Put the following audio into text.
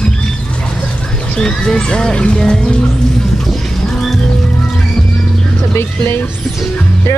Check this out, guys. It's a big place. There